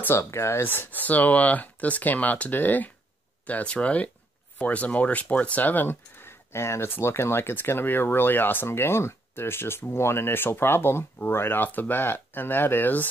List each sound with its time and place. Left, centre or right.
0.2 s speech: left